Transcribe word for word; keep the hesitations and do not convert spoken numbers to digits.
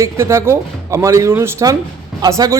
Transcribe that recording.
দেখতে থাকো আমার এই অনুষ্ঠান। আশা করি।